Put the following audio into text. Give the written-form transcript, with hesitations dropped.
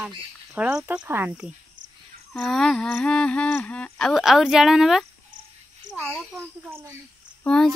ଫଳ ତ ଖାଆନ୍ତି। ହଁ, ଆଉ ଜାଳ ନେବା। ପହଞ୍ଚି।